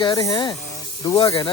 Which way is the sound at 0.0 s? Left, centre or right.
Centre.